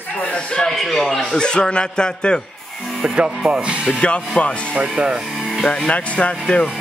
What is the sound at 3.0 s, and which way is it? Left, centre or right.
Speech, centre.